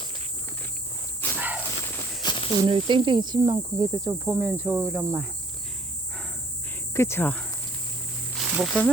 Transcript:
오늘 땡땡이 친 만큼 그래도 좀 보면 좋으련만. 그쵸? 못 보면.